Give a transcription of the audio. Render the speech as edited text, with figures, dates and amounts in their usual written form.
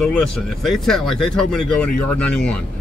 So listen, if they tell, like they told me to go into yard 91.